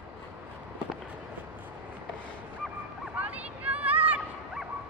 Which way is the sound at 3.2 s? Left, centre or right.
Right.